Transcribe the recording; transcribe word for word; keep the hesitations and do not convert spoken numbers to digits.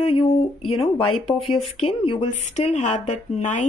You, you know, wipe off your skin, you will still have that nice.